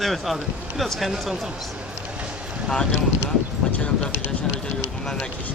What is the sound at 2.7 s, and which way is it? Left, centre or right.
Speech, centre.